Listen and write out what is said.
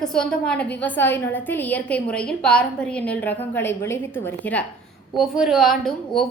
சொந்தமான விவசாய நிலத்தில் இயற்கை முறையில் பாரம்பரிய நெல் ரகங்களை விளைவித்து வருகிறார். ஒவ்வொரு ஆண்டும்.